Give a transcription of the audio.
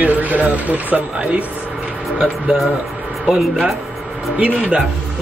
We're gonna put some ice at the in the.